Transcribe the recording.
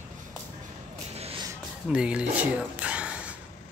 देख लीजिए आप।